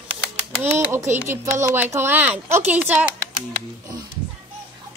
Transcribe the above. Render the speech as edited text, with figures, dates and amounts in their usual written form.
Okay, you follow my command. Okay, sir. TV.